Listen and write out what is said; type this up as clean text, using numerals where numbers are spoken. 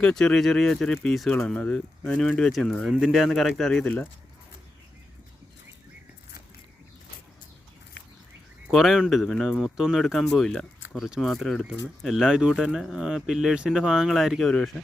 ചെറിയ ചെറിയ ചെറിയ പീസുകളാണ് അത് അതിന് വേണ്ടി വെച്ചിരുന്നത്. എന്തിന്റെയാണെന്ന് കറക്റ്റ് അറിയത്തില്ല. കുറേ ഉണ്ട് ഇത്, പിന്നെ മൊത്തമൊന്നും എടുക്കാൻ പോയില്ല, കുറച്ച് മാത്രമേ എടുത്തുള്ളൂ. എല്ലാം ഇതുകൂട്ട് തന്നെ പില്ലേഴ്സിന്റെ ഭാഗങ്ങളായിരിക്കും ഒരു പക്ഷേ.